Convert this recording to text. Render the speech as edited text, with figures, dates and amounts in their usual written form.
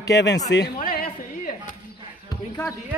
Quer vencer. Demora é essa aí? Brincadeira.